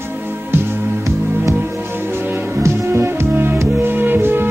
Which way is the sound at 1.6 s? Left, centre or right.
Right.